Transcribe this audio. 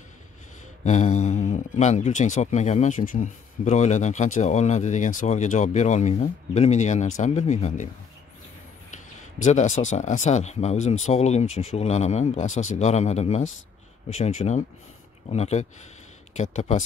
Man gulchang sotmaganman, shuning uchun bir oiladan qancha olinadi degan savolga javob bera olmayman. Bilmaydigan narsani bilmayman deyman. Bizada asosan asal, man o'zim sog'lig'im uchun shug'ullanaman. Bu asosiy daromadim emas. O'shaning uchun ham unaqa katta past.